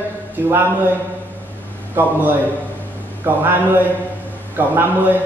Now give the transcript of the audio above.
Trừ 30 cộng 10 cộng 20 cộng 50.